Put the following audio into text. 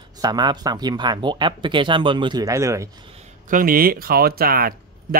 สามารถสั่งพิมพ์ผ่านพวกแอปพลิเคชันบนมือถือได้เลย เครื่องนี้เขาจะ